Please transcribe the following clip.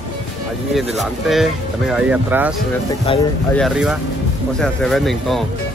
Allí adelante, también ahí atrás, en esta calle, ahí arriba. O sea, se venden todo.